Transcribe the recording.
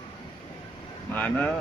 Ma'ana.